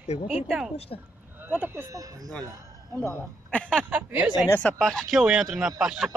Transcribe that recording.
Pergunta Então, quanto custa. Quanto custa? $1. $1. Viu, gente? É nessa parte que eu entro, na parte de